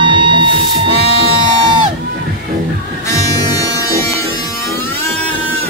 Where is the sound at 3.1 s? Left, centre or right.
Centre.